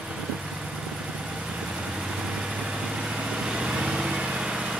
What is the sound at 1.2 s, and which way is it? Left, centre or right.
Vehicle, right.